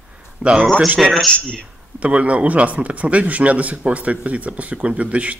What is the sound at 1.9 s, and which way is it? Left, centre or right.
Speech, right.